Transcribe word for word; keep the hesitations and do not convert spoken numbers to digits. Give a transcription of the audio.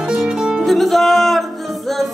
De me dardes a